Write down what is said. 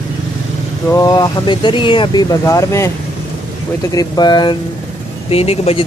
तो हम इधर ही हैं अभी बाज़ार में, कोई तकरीबन 3 बजे।